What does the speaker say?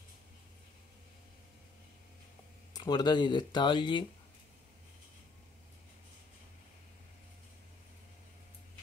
Guardate i dettagli.